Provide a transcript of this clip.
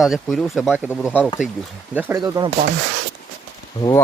આજે પૂર્યું છે, બાકી તો બધું સારું થઈ ગયું છે. દેખાડી દઉં તમને પાણી. વાહ.